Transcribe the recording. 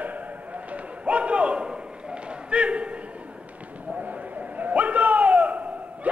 4, 5. ¡Vuelta!